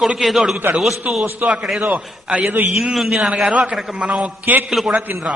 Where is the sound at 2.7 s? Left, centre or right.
Centre.